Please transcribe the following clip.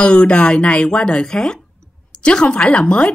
Từ đời này qua đời khác, chứ không phải là mới.